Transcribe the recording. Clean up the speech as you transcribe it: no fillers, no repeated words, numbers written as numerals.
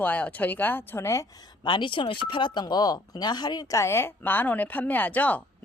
좋아요. 저희가 전에 12,000원씩 팔았던 거 그냥 할인가에 10,000원에 판매하죠.